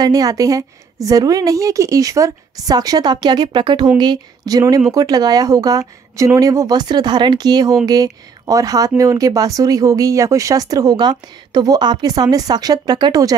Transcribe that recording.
करने आते हैं। ज़रूरी नहीं है कि ईश्वर साक्षात आपके आगे प्रकट होंगे, जिन्होंने मुकुट लगाया होगा, जिन्होंने वो वस्त्र धारण किए होंगे और हाथ में उनके बांसुरी होगी या कोई शस्त्र होगा, तो वो आपके सामने साक्षात प्रकट हो जाए।